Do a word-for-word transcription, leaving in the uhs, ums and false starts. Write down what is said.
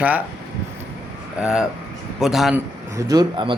প্রধান হুজুর আমাদের।